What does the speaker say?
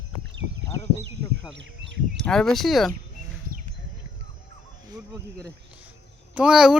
আরো বেশি লোক খাবে। আর বেশি জন? উঠবো কি করে? তোমার।